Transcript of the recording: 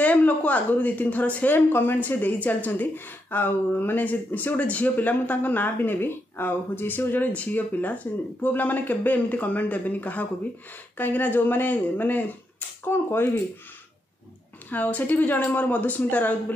Same ଲୋକ ଆଗରୁ 2-3 ଥର ସେମ୍ କମେଣ୍ଟ ସେ ଦେଇ ଚାଲିଛନ୍ତି। ଆଉ ମାନେ ସେ ଗୋଟେ ଝିଅ ପିଲା, ମୁଁ ତାଙ୍କ ନାଁ ବି ନେବି। ଆଉ ହେଉଛି ସେ ଜଣେ ଝିଅ ପିଲା। ସେ ପୁଅ ପିଲାମାନେ କେବେ ଏମିତି କମେଣ୍ଟ ଦେବେନି କାହାକୁ ବି, କାହିଁକିନା ଯେଉଁମାନେ ମାନେ କ'ଣ କହିବି। ଆଉ ସେଠି ବି ଜଣେ ମୋର ମଧୁସ୍ମିତା ରାଉତ।